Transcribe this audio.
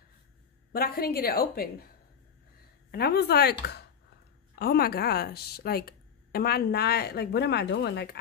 But I couldn't get it open. And I was like, oh my gosh, like, am I not, like, what am I doing? Like,